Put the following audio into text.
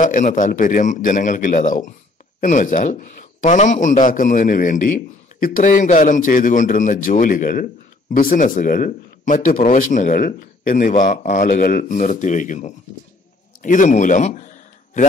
എന്ന താല്പര്യം ജനങ്ങൾക്കില്ലാതാവും. എന്ന് വെച്ചാൽ പണം ഉണ്ടാക്കുന്നതിന് വേണ്ടി ഇത്രയും കാലം ചെയ്തുകൊണ്ടിരുന്ന ജോലികൾ, ബിസിനസ്സുകൾ, മറ്റ് പ്രൊഫഷനുകൾ എന്നിവ ആളുകൾ നിർത്തിവെക്കുന്നു. ഇതുമൂലം.